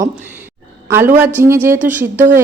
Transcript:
আলু আর ঝিঙে যেহেতু সিদ্ধ হয়ে